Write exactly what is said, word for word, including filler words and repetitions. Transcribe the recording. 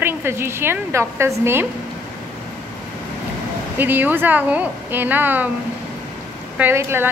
Physician, doctor's name. இது use ஆகும், ஏன்னா ப்ரைவேட்லலாம்.